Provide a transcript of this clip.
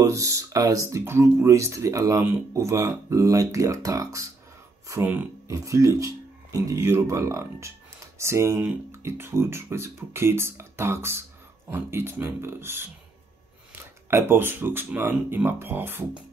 Was as the group raised the alarm over likely attacks from a village in the Yorubaland, saying it would reciprocate attacks on its members. IPOB spokesman Emma Powerful.